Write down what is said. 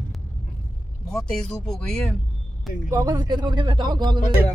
बहुत तेज धूप हो गई है। गॉगल्स दे दोगे बताओ, गॉगल्स।